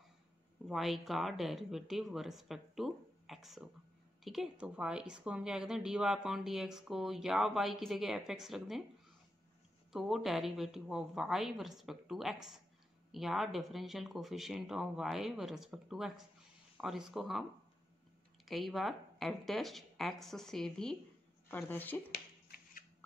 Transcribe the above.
y का derivative with respect to x होगा। ठीक है, तो y इसको हम क्या कहते हैं, dy upon dx को या y की जगह fx रख दें तो derivative of y with respect to x या differential coefficient of y with respect to x। और इसको हम कई बार f dash x से भी प्रदर्शित।